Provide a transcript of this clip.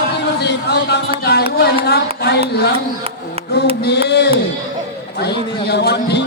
พี่ประสิทธิ์เอาตังค์มาจ่ายด้วยนะครับไฟเหลือง ลูกนี้ ไปเคลียร์บอลทิ้ง